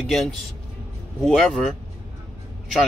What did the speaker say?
Against whoever trying.